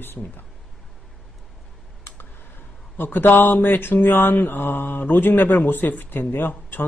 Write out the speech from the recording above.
있습니다. 그 다음에 중요한 로직 레벨 MOSFET인데요.